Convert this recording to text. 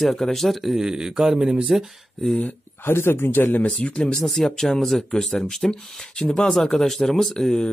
Arkadaşlar Garmin'imize harita güncellemesi, yüklemesi nasıl yapacağımızı göstermiştim. Şimdi bazı arkadaşlarımız